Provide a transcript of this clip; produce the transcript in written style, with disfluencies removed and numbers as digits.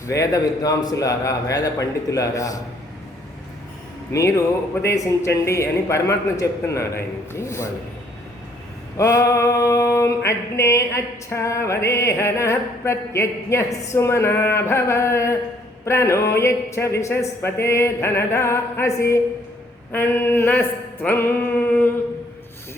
వేద విద్వాంసులారా, వేద పండితులారా, మీరు ఉపదేశించండి అని పరమాత్మ చెప్తున్నాడు ఆయనకి వాళ్ళకి. ఓం అగ్నే అచ్ఛావదేహనః ప్రత్యజ్ఞః సుమనా భవ ప్రణో యచ్చ విశస్పతే ధనదా అసి అన్నస్త్వం.